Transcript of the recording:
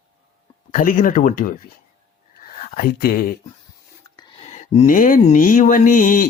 కలిగినటువంటివి అవి. అయితే నే నీవని.